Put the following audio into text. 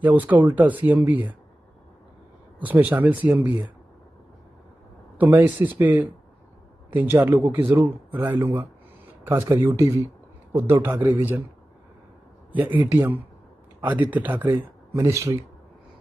या उसका उल्टा सीएम भी है, उसमें शामिल सीएम भी है। तो मैं इस चीज़ पे 3-4 लोगों की ज़रूर राय लूँगा, खासकर UTV Uddhav Thackeray vision या ATM Aditya Thackeray ministry.